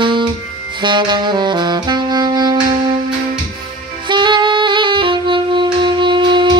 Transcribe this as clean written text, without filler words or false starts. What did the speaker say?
(no speech)